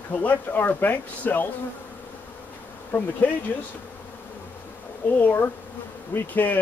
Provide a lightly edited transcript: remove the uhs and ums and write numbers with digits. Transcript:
Collect our banked celt from the cages, or we can